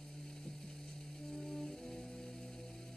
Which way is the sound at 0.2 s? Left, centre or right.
Centre.